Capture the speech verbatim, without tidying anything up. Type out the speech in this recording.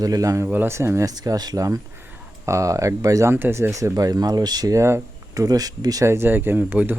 আলহামদুলিল্লাহ, আমি ভালো আছি। আমি আজকে আসলাম, এক ভাই জানতে চেয়েছে, ভাই, মালয়েশিয়া ট্যুরিস্ট বিষয়ে যায় কি আমি বৈধ?